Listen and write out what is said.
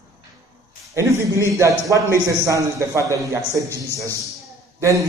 And if we believe that what makes us sons is the fact that we accept Jesus, then